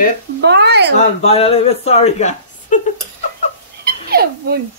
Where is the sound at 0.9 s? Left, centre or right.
Left.